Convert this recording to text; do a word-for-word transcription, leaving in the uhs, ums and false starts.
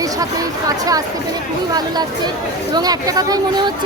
সাথে কাছে আসতে পেরে খুবই ভালো লাগছে এবং একটা কথাই মনে হচ্ছে।